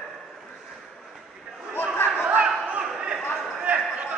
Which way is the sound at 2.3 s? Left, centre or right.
Right.